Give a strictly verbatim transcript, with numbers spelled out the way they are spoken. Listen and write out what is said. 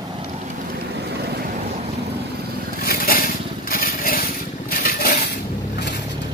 (no speech)